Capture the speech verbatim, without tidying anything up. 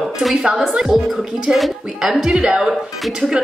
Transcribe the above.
So we found this like old cookie tin, we emptied it out, we took it